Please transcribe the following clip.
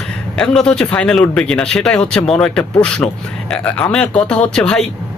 এখন কথা হচ্ছে ফাইনাল উঠবে কিনা, সেটাই হচ্ছে বড় একটা প্রশ্ন। আমার কথা হচ্ছে ভাই,